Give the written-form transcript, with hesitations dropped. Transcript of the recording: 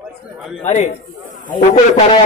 మరి ఇప్పుడు.